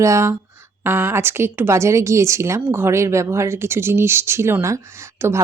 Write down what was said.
আজকে একটু বাজারে গিয়েছিলাম, ঘরের ব্যবহারের কিছু জিনিস ছিল না, তো।